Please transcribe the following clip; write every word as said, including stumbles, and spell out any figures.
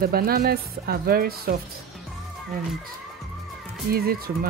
The bananas are very soft and easy to mash.